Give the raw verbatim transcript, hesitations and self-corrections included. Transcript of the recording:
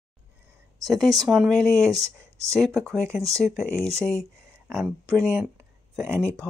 So this one really is super quick and super easy and brilliant for any pot.